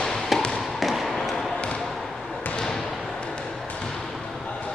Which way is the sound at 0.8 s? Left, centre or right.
Centre.